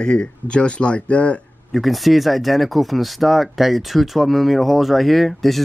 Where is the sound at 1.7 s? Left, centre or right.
Centre.